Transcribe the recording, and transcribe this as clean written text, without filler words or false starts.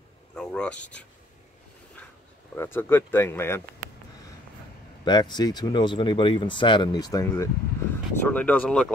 No rust. Well, that's a good thing, man. Back seats, who knows if anybody even sat in these things. It certainly doesn't look